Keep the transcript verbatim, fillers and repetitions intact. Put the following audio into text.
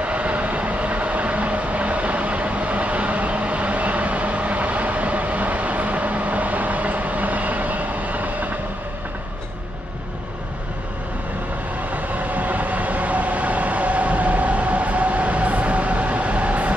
(no speech)